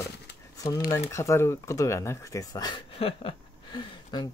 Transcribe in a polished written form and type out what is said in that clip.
そんなに語ることがなくてさ。なん